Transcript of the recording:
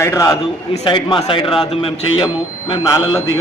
Side రాదు, ఈ site మా సైడ్ రాదు, మేము చెయ్యము, మేము నాలలో దిగ.